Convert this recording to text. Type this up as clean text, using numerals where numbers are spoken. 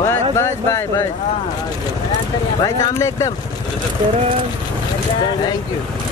बस बस भाई, बस भाई, सामने एकदम। Thank you.